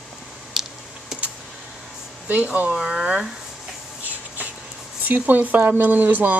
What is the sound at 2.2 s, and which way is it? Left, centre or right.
Speech, right.